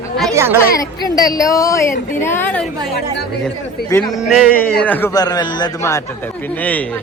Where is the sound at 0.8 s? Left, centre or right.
Centre.